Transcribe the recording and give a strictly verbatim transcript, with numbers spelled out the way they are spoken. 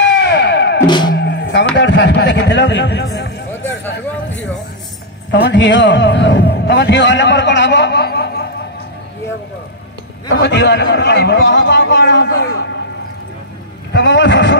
ତମ ଦେଢ଼ ଶାଶୁ ଦେଖିଥିଲ କି? ତମ ଝିଅ, ତମ ଝିଅ ହେଲେ ମୋର କଣ ହବ? ତମ ଝିଅ ହେଲେ ମୋର କଣ ହବ? କଣ ହବ? ତମ ମୋ ଶ୍ୱଶୁର।